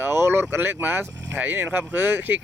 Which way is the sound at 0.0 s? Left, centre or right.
Right.